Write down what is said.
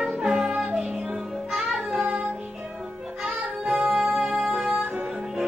Love him, I love him, I love him.